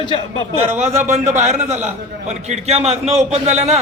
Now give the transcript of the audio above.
बापू. दरवाजा बंद बाहेर न झाला, पण खिडक्या मागणं ओपन झाल्या ना.